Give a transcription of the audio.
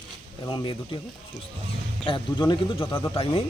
এবং মেয়ে দুটি এখন সুস্থ আছে। হ্যাঁ, দুজনে কিন্তু যথাযথ টাইমেই।